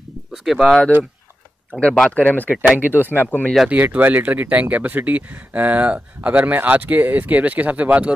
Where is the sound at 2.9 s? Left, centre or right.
Left.